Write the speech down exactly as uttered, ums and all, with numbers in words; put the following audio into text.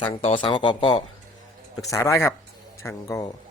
สั่งต่อสั่งประกอบก็ ปรึกษาได้ครับ ช่างก็